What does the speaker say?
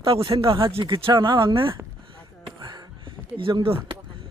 다고 생각하지, 그렇지 않아, 막내? 이 정도.